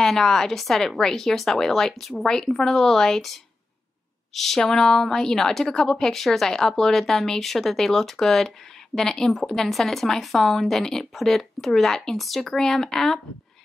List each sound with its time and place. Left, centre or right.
0.0 s a woman's voice: centre